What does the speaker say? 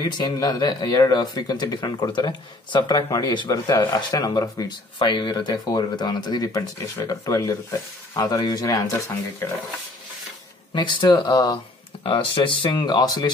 Beats ಏನಿಲ್ಲ ಅಂದ್ರೆ ಎರಡು ಫ್ರೀಕ್ವೆನ್ಸಿ ಡಿಫ್ರೆಂಟ್ ಕೊಡ್ತಾರೆ, ಸಬ್ಟ್ರಾಕ್ಟ್ ಮಾಡಿ ಎಷ್ಟು ಬರುತ್ತೆ ಅಷ್ಟೇ number of beats. 5 ಇರುತ್ತೆ, 4 ಇರುತ್ತೆ, ಒಂದೊಂದ್ಸತಿ ಡಿಪೆಂಡ್ಸ್ ಎಷ್ಟು ಬೇಕಾದ್ರೆ 12 ಇರುತ್ತೆ. ಆ ಥರ ಯೂಶಲಿ ಆನ್ಸರ್ಸ್ ಹಂಗೆ ಕೇಳೋದು. Next stress string oscillation.